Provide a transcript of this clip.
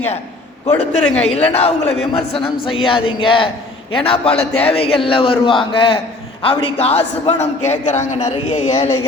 கொடுத்துருங்க. இல்லைன்னா அவங்கள விமர்சனம் செய்யாதீங்க. ஏன்னா பல தேவைகளில் வருவாங்க. அப்படி காசு பணம் கேட்குறாங்க நிறைய ஏழைகள்.